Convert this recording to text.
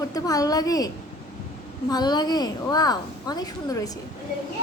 করতে ভালো লাগে? ভালো লাগে? ওয়াও, অনেক সুন্দর হয়েছে।